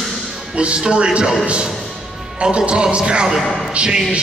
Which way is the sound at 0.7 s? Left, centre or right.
Right.